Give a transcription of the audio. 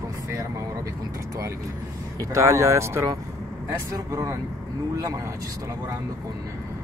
Conferma o robe contrattuali così. Italia, estero? Estero per ora nulla, ma ci sto lavorando con.